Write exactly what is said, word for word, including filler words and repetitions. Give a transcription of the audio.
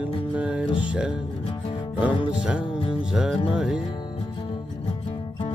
Night is shattered from the sounds inside my head.